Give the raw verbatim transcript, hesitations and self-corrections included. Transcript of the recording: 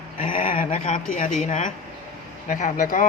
อ่านะครับ TRD นะ นะครับ แล้วก็